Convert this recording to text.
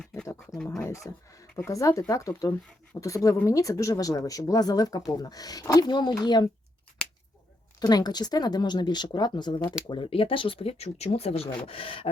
Я так намагаюся показати, так? Тобто, от особливо мені це дуже важливо, щоб була заливка повна. І в ньому є тоненька частина, де можна більш акуратно заливати колір. Я теж розповім, чому це важливо.